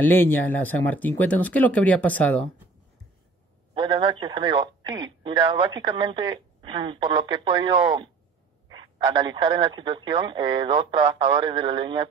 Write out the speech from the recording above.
Leña, en la San Martín. Cuéntanos, ¿qué es lo que habría pasado? Buenas noches, amigo. Sí, mira, básicamente, por lo que he podido analizar en la situación, dos trabajadores de la leña.